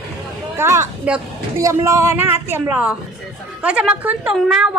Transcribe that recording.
ก็เดี๋ยวเตรียมรอนะคะ เตรียมรอ ก็จะมาขึ้นตรงหน้า